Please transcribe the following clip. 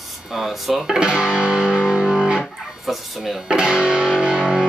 Sol, Fa sustenido.